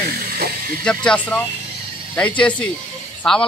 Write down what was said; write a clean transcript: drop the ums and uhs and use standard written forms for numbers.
విజ్ఞప్తి చేస్తున్నాం. దయచేసి సామల.